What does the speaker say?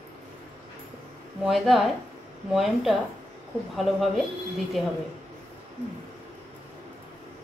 ময়দায় ময়ামটা খুব ভালোভাবে দিতে হবে।